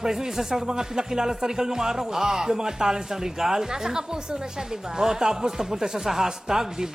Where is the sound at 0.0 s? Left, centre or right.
Centre.